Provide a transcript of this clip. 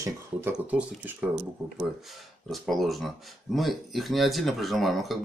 Вот так вот толстая кишка, буква П расположена. Мы их не отдельно прижимаем, а как бы.